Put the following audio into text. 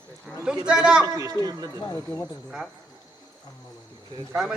तुमचं नाव हा? काय?